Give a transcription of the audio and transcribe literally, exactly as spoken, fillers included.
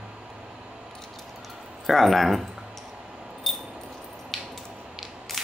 Khá là nặng.